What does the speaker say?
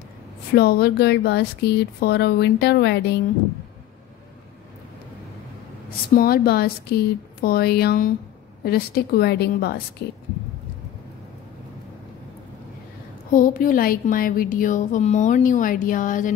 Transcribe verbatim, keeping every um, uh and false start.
Flower girl basket for a winter wedding. Small basket for a young rustic wedding basket. Hope you like my video. For more new ideas and